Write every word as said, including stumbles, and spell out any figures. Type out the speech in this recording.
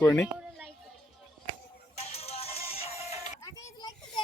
করে নিই।